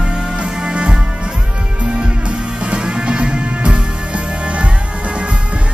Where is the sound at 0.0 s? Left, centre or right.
Right.